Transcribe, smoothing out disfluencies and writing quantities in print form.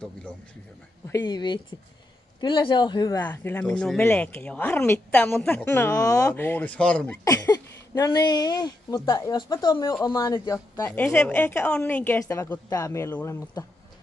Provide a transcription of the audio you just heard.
Kilometriä meni. Oi vitsi. Kyllä se on hyvä. Kyllä minua melkein jo harmittaa, mutta no. Kyllä, luulis harmittaa. No niin, mutta jospa tuo minun oma nyt jotain. Ei se ehkä on niin kestävä kuin tämä, minä luulen, mutta.